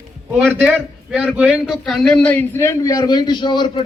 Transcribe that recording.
Over there, we are going to condemn the incident. We are going to show our.